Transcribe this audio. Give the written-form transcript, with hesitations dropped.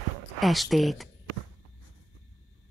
Estét.